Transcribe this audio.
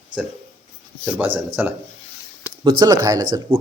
चल चल, बस झालं, चला. बस, चला खायला, चल उठ.